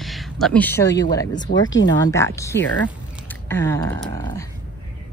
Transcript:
Let me show you what I was working on back here.